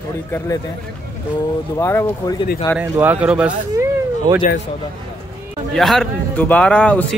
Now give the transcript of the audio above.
थोड़ी कर लेते हैं। तो दोबारा वो खोल के दिखा रहे हैं, दुआ करो बस हो जाए सौदा। यार दोबारा उसी।